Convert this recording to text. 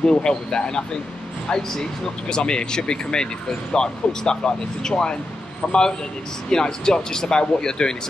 Will help with that. And I think ASICS, not because I'm here, should be commended for like cool stuff like this, to try and promote that it's, you know, it's not just about what you're doing, it's